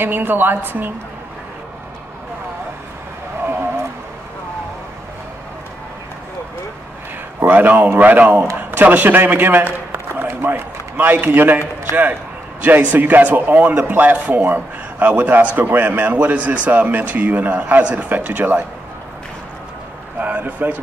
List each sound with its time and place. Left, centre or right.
0.0 s speech: right
7.4 s a man's voice: right
20.2 s a man's voice: right